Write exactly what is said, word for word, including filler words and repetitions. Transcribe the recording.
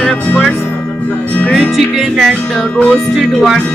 And of course, grilled chicken and uh, roasted one.